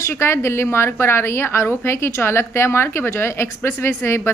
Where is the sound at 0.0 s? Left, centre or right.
Left.